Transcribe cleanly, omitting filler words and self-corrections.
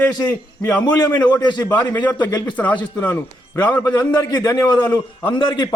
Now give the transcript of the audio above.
మీ అమూల్యమైన ఓటేసి భారీ మెజార్టీతో గెలిపిస్తానని ఆశిస్తున్నాను. బ్రాహ్మణ ప్రజలందరికీ ధన్యవాదాలు. అందరికీ.